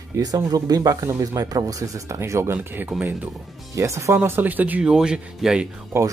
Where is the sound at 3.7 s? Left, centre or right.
Right.